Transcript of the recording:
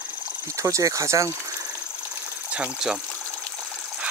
이 토지의 가장 장점.